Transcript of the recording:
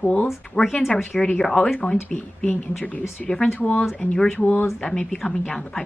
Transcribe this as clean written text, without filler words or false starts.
Tools. Working in cybersecurity, you're always going to be being introduced to different tools and newer tools that may be coming down the pipeline.